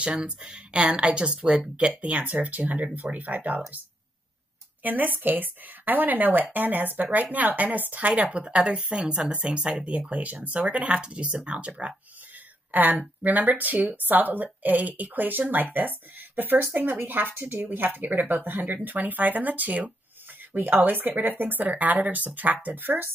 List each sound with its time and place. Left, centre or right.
0.1 s speech: right
4.8 s a woman's voice: right
8.2 s speech: right
10.9 s speech: right
13.2 s a woman's voice: right
20.5 s a woman's voice: right